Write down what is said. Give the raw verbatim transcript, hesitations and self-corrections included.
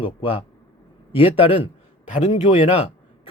것과 이에 따른 다른 교회나.